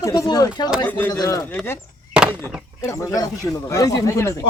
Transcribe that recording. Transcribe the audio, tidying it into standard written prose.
এই যে এই যে। আমরা খুশি হইলাম। এই যে।